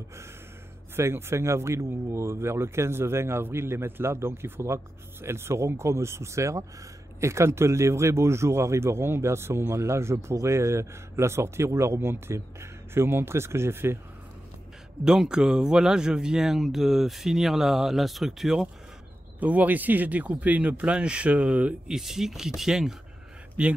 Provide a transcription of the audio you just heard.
fin avril ou vers le 15-20 avril les mettre là. Donc il faudra qu'elles seront comme sous serre. Et quand les vrais beaux jours arriveront, ben à ce moment-là, je pourrai la sortir ou la remonter. Je vais vous montrer ce que j'ai fait. Donc voilà, je viens de finir la structure. On peut voir ici, j'ai découpé une planche ici qui tient bien.